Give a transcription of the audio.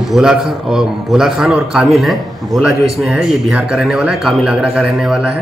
भोला खान और कामिल हैं। भोला जो इसमें है ये बिहार का रहने वाला है, कामिल आगरा का रहने वाला है।